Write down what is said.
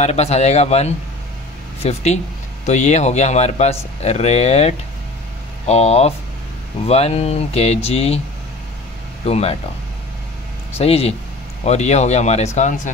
हमारे पास आ जाएगा 150। तो ये हो गया हमारे पास rate of 1 kg tomato, सही है जी। और ये हो गया हमारा इसका आंसर।